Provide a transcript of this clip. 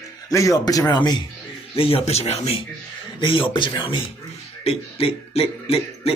Lay your bitch around me. Lay your bitch around me. Lay your bitch around me. Lay, lay, lay, lay, lay.